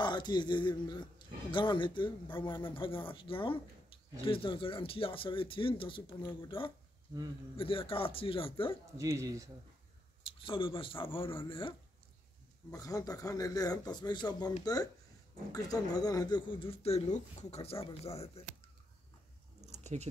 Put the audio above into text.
अथी गान हेतै भगवानक भजन अष्टजाम कीर्तन कर अंठिया सब एथिन 10-15 गोटा, ओहि एकादशी रहतै। जी जी सर। सब व्यवस्था भऽ रहलै हँ। मखान तखान एलै हन, तस्मै सब बनतै, खूब कीर्तन भजन हेतै, खूब जुटतै लोक, खूब खर्चा बर्चा हेतै। ठीक छै।